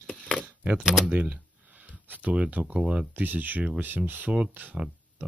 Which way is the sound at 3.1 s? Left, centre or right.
Right.